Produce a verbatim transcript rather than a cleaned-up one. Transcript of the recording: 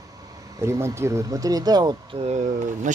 Ремонтируют батареи. Да, вот э,